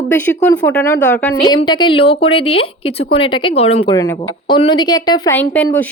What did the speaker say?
খুব বেশিক্ষণ ফোটানোর দরকার নেই, ফ্লেমটাকে লো করে দিয়ে কিছুক্ষণ এটাকে গরম করে নেব। অন্যদিকে একটা ফ্রাইং প্যান বসিয়ে।